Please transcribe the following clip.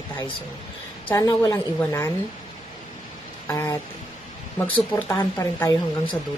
Monetize. So, sana walang iwanan at magsuportahan pa rin tayo hanggang sa dulo.